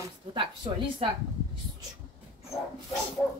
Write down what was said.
Так, все, Лиса.